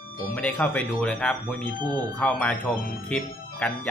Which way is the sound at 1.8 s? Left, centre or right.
Centre.